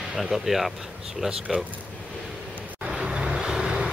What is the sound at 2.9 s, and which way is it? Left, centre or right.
Vehicle, right.